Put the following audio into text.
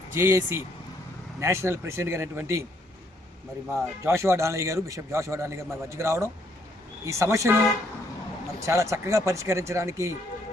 JAC national president గారైనటువంటి మరి మా Jashuva Don Lee గారు, బిషప్ జాషువా డాన్లీ గారు మరి మధ్యకు రావడం, ఈ సమస్యను మరి చాలా చక్కగా పరిష్కరించడానికి.